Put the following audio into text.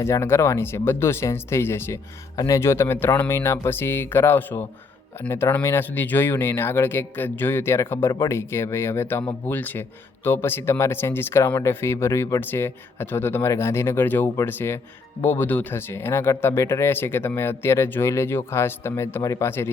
જાણ કરવાની છે, બધું ચેન્જ થઈ જશે. અને જો તમે 3 મહિના પછી કરાવશો અને 3 મહિના સુધી જોયું નહીં અને આગળ કંઈક જોયું ત્યારે ખબર પડી કે ભાઈ, હવે તો આમાં ભૂલ છે, તો પછી તમારે ચેન્જીસ કરવા માટે ફી ભરવી પડશે અથવા તો તમારે ગાંધીનગર જવું પડશે, બહુ બધું થશે. એના કરતાં બેટર એ છે કે તમે અત્યારે જોઈ લેજો ખાસ, તમે તમારી પાસે.